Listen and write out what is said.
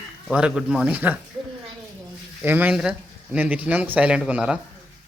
వారు good morning రా. ఏమైందిరా, నేను తిట్టినందుకు సైలెంట్గా ఉన్నారా?